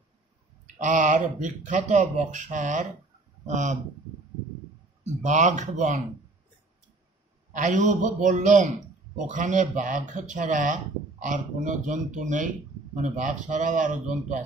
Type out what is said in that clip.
আর বিখ্যাত বক্সার বাঘবন। আয়ুব বলল, ওখানে বাঘ ছাড়া আর কোনো জন্তু নেই? মানে বাঘ ছাড়াও আরও জন্তু আছে।